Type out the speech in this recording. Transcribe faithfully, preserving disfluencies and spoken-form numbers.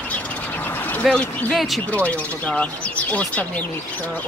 Velik, veći broj ovoga ostavljenih.